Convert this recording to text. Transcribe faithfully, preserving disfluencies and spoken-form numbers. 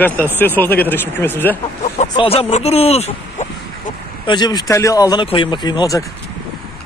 Arkadaşlar suya sozuna getirdik şimdi kümesimize. Salacağım bunu, dur dur. Önce bir terliği altına koyayım bakayım ne olacak.